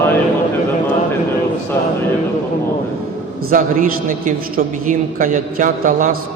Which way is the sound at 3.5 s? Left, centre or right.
Right.